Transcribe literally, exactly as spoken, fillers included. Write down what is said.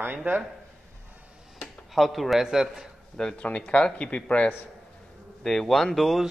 Reminder how to reset the electronic card. Keep it press the one dose.